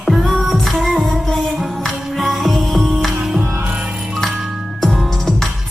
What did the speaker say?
รู้เธอเป็นอย่างไร